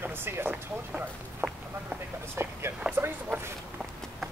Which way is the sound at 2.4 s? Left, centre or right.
Right.